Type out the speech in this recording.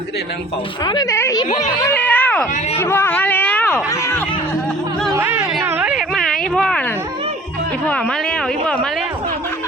ได้นั่งเฝ้า เอาเด้ออีพ่อมาแล้ว อีพ่อมาแล้ว มาน้องรถเล็กมาหาอีพ่อนั่น อีพ่อมาแล้ว อีพ่อมาแล้ว